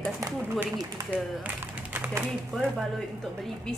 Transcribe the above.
Kat situ RM2 3. Jadi berbaloi untuk beli.